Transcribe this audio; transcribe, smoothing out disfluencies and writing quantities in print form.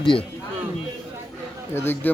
দিয়ে এদিক দিয়ে।